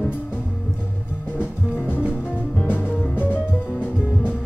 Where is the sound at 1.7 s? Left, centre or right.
Left.